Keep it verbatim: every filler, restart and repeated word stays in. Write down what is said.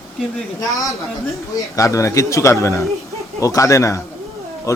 কাঁদবে না, কিচ্ছু কাঁদবে না, ও কাঁদে না।